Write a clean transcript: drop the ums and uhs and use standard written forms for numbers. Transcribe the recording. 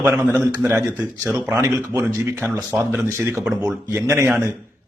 ഭരണം നിലനിൽക്കുന്ന രാജ്യത്ത് ചെറു പ്രാണികൾക്ക് പോലും ജീവിക്കാനുള്ള സ്വാതന്ത്ര്യം നിഷേധിക്കപ്പെടുമ്പോൾ എങ്ങനെയാണ്